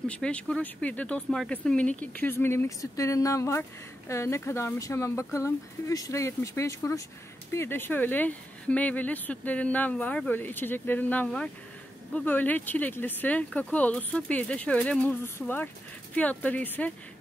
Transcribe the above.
75 kuruş. Bir de Dost markasının minik 200 milimlik sütlerinden var. Ne kadarmış hemen bakalım. 3 lira 75 kuruş. Bir de şöyle meyveli sütlerinden var. Böyle içeceklerinden var. Bu böyle çileklisi, kakaolusu, bir de şöyle muzlusu var. Fiyatları ise